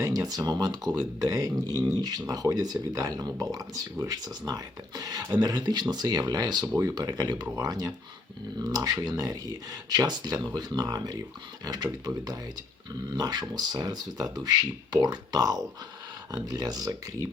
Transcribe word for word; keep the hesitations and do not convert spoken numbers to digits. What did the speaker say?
Це момент, коли день і ніч знаходяться в ідеальному балансі. Ви ж це знаєте. Енергетично це являє собою перекалібрування нашої енергії, час для нових намірів, що відповідають нашому серцю та душі, портал для закріплення.